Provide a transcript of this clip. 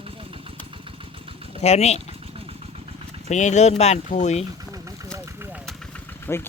แถวนี้ พ่อใหญ่เลินบ้านผุย มันคือไว้เกี่ยว ไว้เก